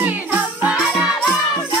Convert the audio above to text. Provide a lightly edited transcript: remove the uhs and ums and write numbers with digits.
Intambara.